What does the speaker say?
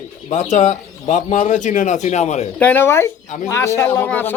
বাচ্চা বাপ মারে চিনে না, চিনে আমারে। তাই না ভাই? আমি যদি মাশাআল্লাহ। আমার দোকানে।